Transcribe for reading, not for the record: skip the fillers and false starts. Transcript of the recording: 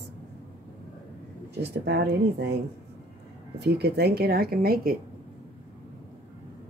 Just about anything. If you could think it, I can make it.